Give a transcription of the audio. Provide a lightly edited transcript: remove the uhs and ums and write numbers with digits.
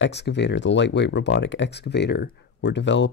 Excavator, the lightweight robotic excavator, were developed.